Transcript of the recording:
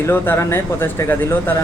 দিলেও তারা নেয়, 50 টাকা দিলেও তারা।